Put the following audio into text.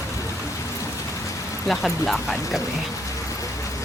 Lakad-lakad kami.